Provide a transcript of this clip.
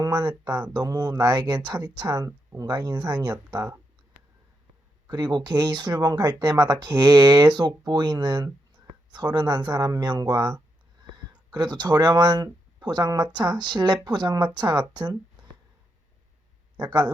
욕만 했다. 너무 나에겐 차디찬 뭔가 인상이었다. 그리고 게이 술번 갈 때마다 계속 보이는 31살 한 명과 그래도 저렴한 포장마차, 실내 포장마차 같은 약간.